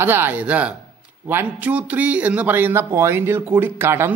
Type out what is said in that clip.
അതായത് 1 2 3 എന്ന് പറയുന്ന പോയിന്റിൽ കൂടി കടന്നു.